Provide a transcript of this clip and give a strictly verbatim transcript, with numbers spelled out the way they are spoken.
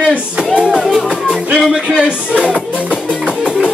Kiss. Give him a kiss.